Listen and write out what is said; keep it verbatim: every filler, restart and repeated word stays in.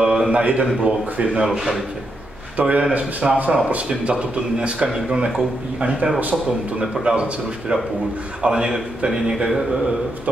Na jeden blok v jedné lokalitě. To je nesmyslná cena, prostě za to to dneska nikdo nekoupí, ani ten Rosatom to neprodá za cenu čtyři a půl, ale někde, ten je někde v tom.